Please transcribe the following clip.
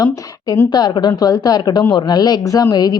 10த்தாக இருக்கட்டும், 12த்தாக இருக்கட்டும், ஒரு நல்ல எக்ஸாம் எழுதி.